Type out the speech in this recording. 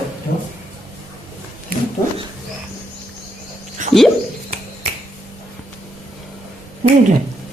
Yep.